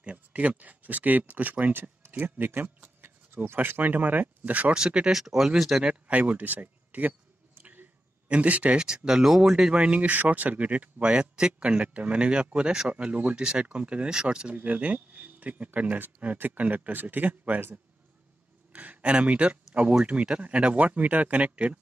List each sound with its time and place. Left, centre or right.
0.0 s speech: right
4.7 s speech: centre
5.1 s speech: centre
5.9 s speech: right
8.3 s speech: right
8.7 s speech: centre
14.5 s speech: right
18.7 s speech: right